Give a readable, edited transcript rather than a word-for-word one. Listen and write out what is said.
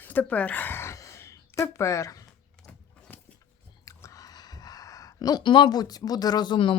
Тепер. Ну, мабуть, буде розумно.